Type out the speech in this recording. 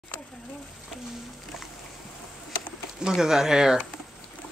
Look at that hair.